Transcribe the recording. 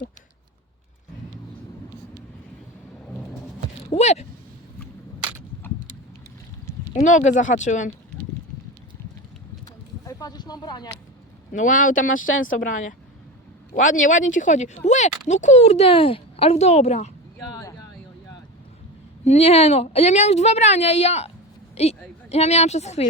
Łe! Nogę zahaczyłem. Ej, patrz, już mam branie. No wow, tam masz często branie. Ładnie, ładnie ci chodzi. Łe! No kurde! Ale dobra. Ja. Nie no, a ja miałem już dwa brania i ja miałem przez chwilę.